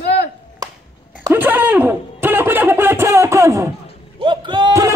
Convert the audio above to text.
Mtu wa Mungu, tumekuja kukuletea wokovu.